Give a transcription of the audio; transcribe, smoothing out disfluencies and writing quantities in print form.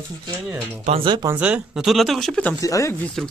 To ja nie, no. Panze? Panze? No to dlatego się pytam, ty, a jak w instrukcji?